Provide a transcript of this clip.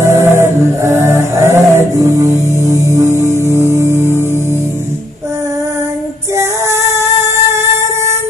Ahadi. Pancaran.